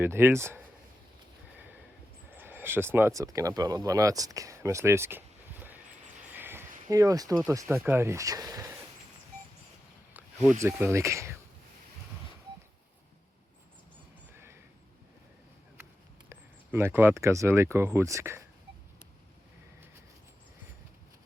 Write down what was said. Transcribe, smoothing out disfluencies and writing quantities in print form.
Від гільз. 16, напевно, 12, мисливські. І ось тут ось така річ. Гудзик великий. Накладка з великого гудзика.